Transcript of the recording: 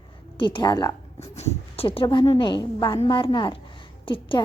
तिथे आला. चित्रभानूने बाण मारणार तितक्यात.